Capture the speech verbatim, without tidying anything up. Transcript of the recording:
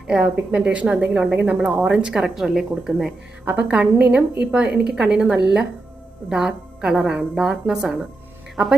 പിഗ്മെൻറ്റേഷനോ എന്തെങ്കിലും ഉണ്ടെങ്കിൽ നമ്മൾ ഓറഞ്ച് കറക്ടറല്ലേ കൊടുക്കുന്നത്. അപ്പോൾ കണ്ണിനും, ഇപ്പോൾ എനിക്ക് കണ്ണിന് നല്ല ഡാർക്ക് കളറാണ്, ഡാർക്ക്നെസ് ആണ്. അപ്പം.